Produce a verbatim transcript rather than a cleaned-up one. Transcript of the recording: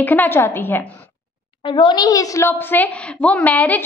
देखना चाहती है। रोनी हिस्लोप से वो मैरिज।